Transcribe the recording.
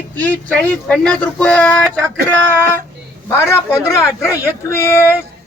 30, 40, 50 रुपये, 11, 12, 15, 18, 21.